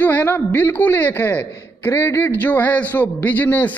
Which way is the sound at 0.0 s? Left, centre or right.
Left.